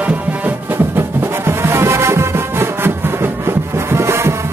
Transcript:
(no speech)